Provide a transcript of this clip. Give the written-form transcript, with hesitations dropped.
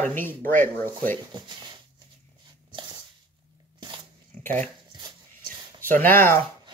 To knead bread real quick. Okay. So now